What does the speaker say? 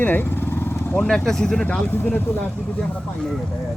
নাই, অন্য একটা সিজনে, ডাল সিজনে চলে আসি যদি আমরা পাই নাই এটা।